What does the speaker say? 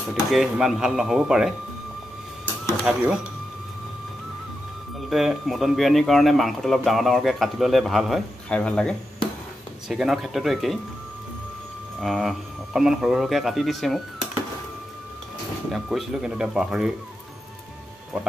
গতিকে ইমান ভাল নহ'ব পাৰে, তথাপিও আচলতে মটন বিৰিয়ানীৰ কাৰণে মাংসটো অলপ ডাঙৰ ডাঙৰকৈ কাটি ল'লে ভাল হয়, খাই ভাল লাগে। চিকেনৰ ক্ষেত্ৰতো একেই, অকণমান সৰু সৰুকৈ কাটি দিছে মোক। তেওঁক কৈছিলোঁ, কিন্তু তেওঁ পাহৰি। কটা।